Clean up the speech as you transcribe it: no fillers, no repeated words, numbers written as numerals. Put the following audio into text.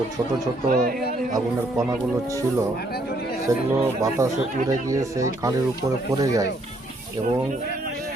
ছোট ছোট আগুনের কণাগুলো ছিল, সেগুলো বাতাসে উড়ে গিয়ে সেই কাঁড়ির উপরে পড়ে যায় এবং।